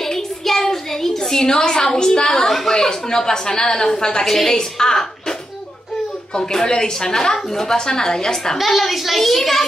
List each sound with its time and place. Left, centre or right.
0.0 s a child's voice: centre
2.4 s a woman's voice: centre
2.7 s a woman's voice: left
6.6 s a woman's voice: left
8.6 s a child's voice: centre